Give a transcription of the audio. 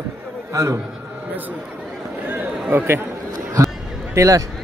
Hello. Okay, Taylor.